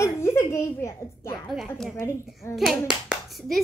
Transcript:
You said Gabriel. It's Gab. Yeah, okay. Okay, ready? Okay. This.